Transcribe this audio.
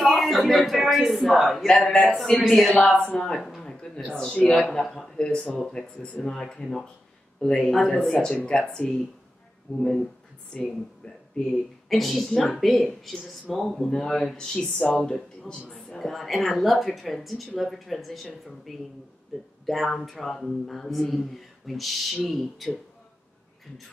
You're very smart. That Cynthia last night, my goodness, she opened up her solar plexus, and I cannot believe that such a gutsy woman could sing that big. And she's not big. She's a small woman. No, she sold it, didn't she? Oh my God. And I loved her trend. Didn't you love her transition from being the downtrodden mousy when she took control?